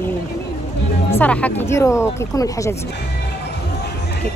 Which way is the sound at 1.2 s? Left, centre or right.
Centre.